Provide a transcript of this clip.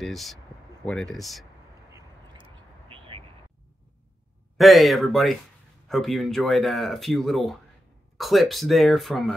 Is what it is. Hey everybody, hope you enjoyed a few little clips there from